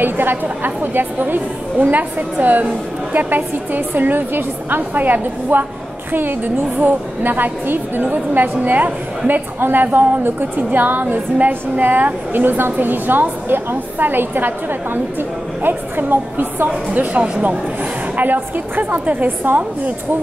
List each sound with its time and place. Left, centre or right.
0.0 s a woman's voice: right
16.6 s a woman's voice: right